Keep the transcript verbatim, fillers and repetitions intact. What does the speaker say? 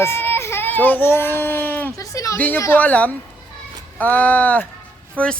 So kung di nyo po alam, ah first.